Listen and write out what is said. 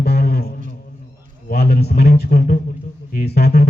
వాళ్ళను స్మరించుకుంటూ ఈ స్వాతంత్ర.